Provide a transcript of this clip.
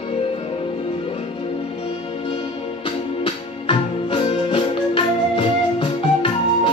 (no speech)